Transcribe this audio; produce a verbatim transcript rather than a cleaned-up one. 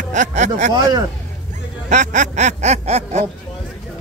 And the fire. Top.